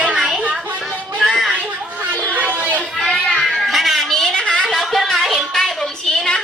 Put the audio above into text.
ไหม ขณะนี้นะคะ เราขึ้นมาเห็นป้ายบ่งชี้นะ